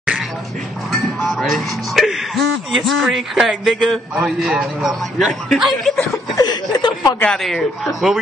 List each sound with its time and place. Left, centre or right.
1.2 s speech: centre
6.3 s chuckle: left
7.2 s speech: centre